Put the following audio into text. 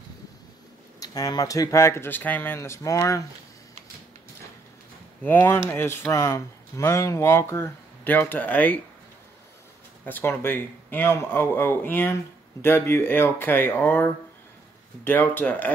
And my two packages came in this morning. One is from Moonwlkr Delta 8. That's going to be MOONWLKR Delta